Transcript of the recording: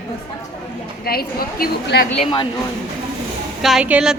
Guys, पक्की भूक लागले म्हणून. काय केलं?